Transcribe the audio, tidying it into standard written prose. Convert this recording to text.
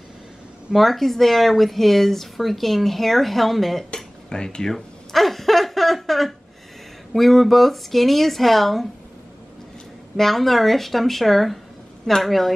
Mark is there with his freaking hair helmet. Thank you. We were both skinny as hell. Malnourished, I'm sure. Not really.